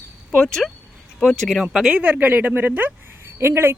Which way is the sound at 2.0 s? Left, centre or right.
Centre.